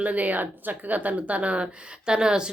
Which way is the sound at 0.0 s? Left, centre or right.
Right.